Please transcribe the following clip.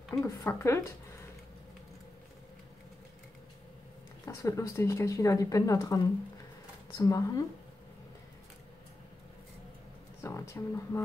Angefackelt. Das wird lustig, gleich wieder die Bänder dran zu machen. So, und hier haben wir nochmal.